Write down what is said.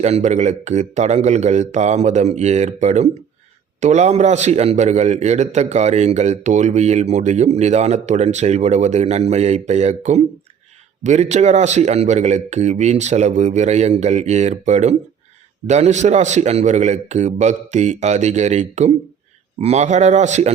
அன்பர்களுக்கு தடங்கல்கள் தாமதம் ஏற்படும். துலாம் ராசி அன்பர்கள் எடுத்த காரியங்கள் தோல்வியில் முடியும். நிதானத்துடன் செயல்படுவது நன்மையை பயக்கும். விருச்சக ராசி அன்பர்களுக்கு வீண் செலவு விரயங்கள் ஏற்படும். தனுசு ராசி அன்பர்களுக்கு பக்தி அதிகரிக்கும். மகர ராசி.